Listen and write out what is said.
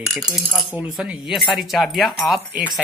तो इनका सॉल्यूशन, ये सारी चाबियां आप एक साइड।